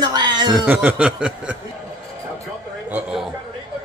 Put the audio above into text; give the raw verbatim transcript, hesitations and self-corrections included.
Uh-oh.